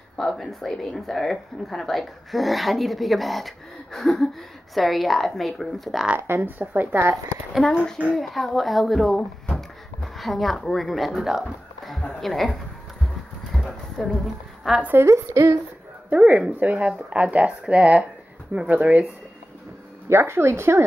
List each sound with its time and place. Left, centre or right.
0.2 s a woman's voice: centre
6.1 s speech: right
6.6 s speech: right
7.6 s speech: centre
8.2 s a woman's voice: centre
14.7 s a woman's voice: centre
15.0 s a woman's voice: right
16.1 s speech: right
20.1 s speech: right